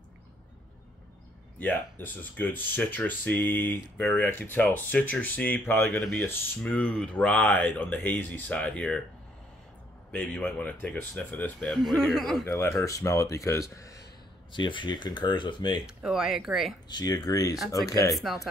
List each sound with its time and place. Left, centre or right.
1.6 s speech: left
5.9 s speech: centre
10.1 s speech: centre
11.7 s speech: centre
12.4 s speech: left
14.5 s speech: left
16.0 s speech: centre
16.9 s speech: left
18.1 s speech: centre